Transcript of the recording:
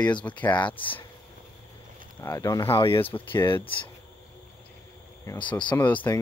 He is with cats. I don't know how he is with kids. So some of those things.